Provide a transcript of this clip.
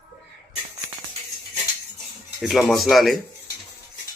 ఇట్లా మసలాలి.